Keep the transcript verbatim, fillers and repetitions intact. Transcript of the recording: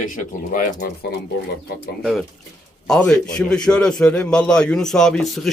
Dehşet olur. Ayakları falan borular patlamış. Evet. Abi şimdi şöyle söyleyeyim. Vallahi Yunus abi sıkış.